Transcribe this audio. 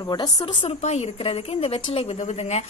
சுறுசுறுப்பா இருக்கிறதுக்கு இந்த வெற்றிலை உதவுதுங்க.